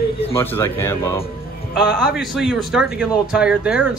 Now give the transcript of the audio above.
As much as I can, low. Obviously, you were starting to get a little tired there, and